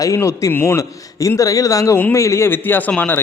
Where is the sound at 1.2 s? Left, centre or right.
Left.